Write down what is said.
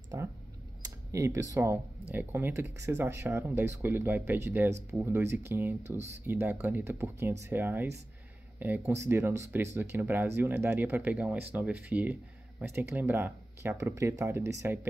Tá? E aí, pessoal, comenta o que vocês acharam da escolha do iPad 10 por 2.500 e da caneta por R$ 500, considerando os preços aqui no Brasil, né? Daria para pegar um S9 FE, mas tem que lembrar que a proprietária desse iPad